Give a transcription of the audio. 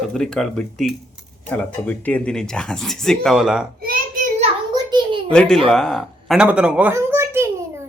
ತೊಗರಿ ಕಾಳು ಬಿಟ್ಟಿ ಅಲ್ಲ, ಬಿಟ್ಟಿ ಅಂತೀನಿ, ಜಾಸ್ತಿ ಸಿಗ್ತಾವಲ್ಲ. ಲೈಟ್ ಇಲ್ವಾ? ಅಣ್ಣ ಬರ್ತಾನ, ಹೋಗ.